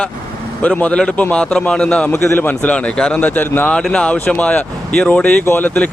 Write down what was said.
ഒരു മുതലെടുപ്പ് മാത്രമാണെന്ന് നമുക്കിതിൽ മനസ്സിലാണ്. കാരണം എന്താ വെച്ചാൽ നാടിന് ആവശ്യമായ ഈ റോഡ് ഈ കോലത്തിൽ.